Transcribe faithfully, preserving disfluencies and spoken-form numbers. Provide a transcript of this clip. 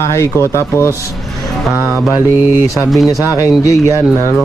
Bahay ko. Tapos ah, bali sabi niya sa akin, Jay, yan ano.